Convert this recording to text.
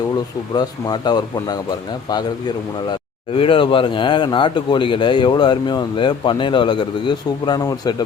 எவ்வளோ சூப்பராக ஸ்மார்ட்டாக ஒர்க் பண்ணுறாங்க பாருங்கள். பார்க்குறதுக்கே ரொம்ப நல்லா இருக்கு. இந்த வீடியோவில் பாருங்கள், நாட்டுக்கோழிகளை எவ்வளோ அருமையாக வந்து பண்ணையில் வளர்க்குறதுக்கு சூப்பரான ஒரு செட்டப்.